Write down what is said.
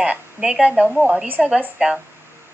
내가 너무 어리석었어.